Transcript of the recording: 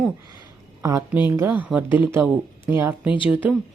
ఆత్మీయంగా వర్ధిల్లుతావు. నీ ఆత్మీయ జీవితం.